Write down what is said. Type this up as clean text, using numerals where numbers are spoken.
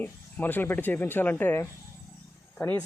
మనుషులు పెట్టి చేయించాలంటే కనీసం.